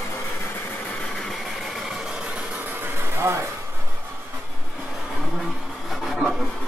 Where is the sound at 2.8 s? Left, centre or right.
Right.